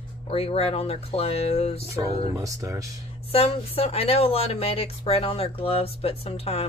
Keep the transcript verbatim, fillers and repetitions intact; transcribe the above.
Or you write on their clothes. Control the mustache. Some, some. I know a lot of medics write on their gloves, but sometimes.